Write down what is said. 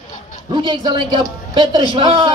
Luděk Zelenka, Petr Švánca.